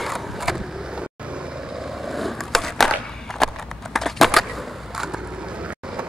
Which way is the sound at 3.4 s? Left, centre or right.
Centre.